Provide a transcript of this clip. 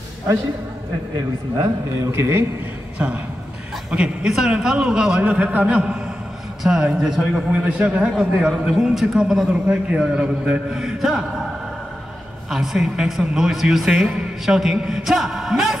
아저씨? 네, 네, 여기 있습니다. 네, 오케이. 자, 오케이. 인스타그램 follow가 완료됐다면, 자, 이제 저희가 공연을 시작을 할 건데 여러분들 호응 체크 한번 하도록 할게요, 여러분들. 자, I say make some noise, you say shouting. 자, make